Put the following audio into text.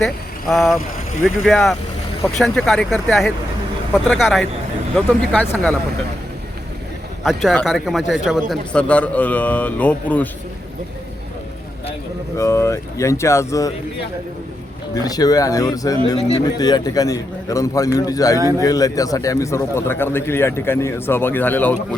वेगवेगळ्या पक्षांचे कार्यकर्ते आहेत, पत्रकार आहेत. गौतमजी, काय सांगाल आपण आजच्या या कार्यक्रमाच्या याच्याबद्दल? सरदार लोहपुरुष यांच्या आज 150व्या ॲनिव्हर्सरी निमित्त या ठिकाणी रन फॉर युनिटीचे आयोजन केलेलं आहे. त्यासाठी आम्ही सर्व पत्रकार देखील या ठिकाणी सहभागी झालेलो आहोत.